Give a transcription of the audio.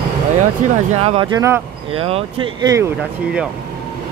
由700线阿宝线了，由715的76。